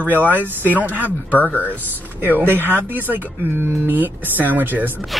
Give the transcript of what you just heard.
Realize they don't have burgers. Ew. They have these like meat sandwiches.